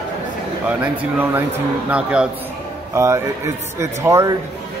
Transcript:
19-0, 19 knockouts. It's hard.